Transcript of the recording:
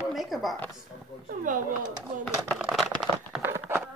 Makeup box.